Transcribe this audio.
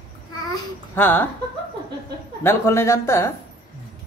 हाँ, नल खोलने जानता है?